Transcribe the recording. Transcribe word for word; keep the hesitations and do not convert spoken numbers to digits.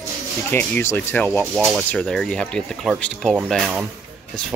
You can't usually tell what wallets are there. You have to get the clerks to pull them down. As far